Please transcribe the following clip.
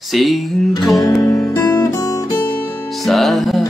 成功。